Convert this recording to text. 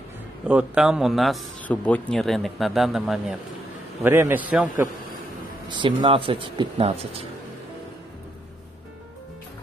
Вот там у нас субботний рынок на данный момент. Время съемка 17:15.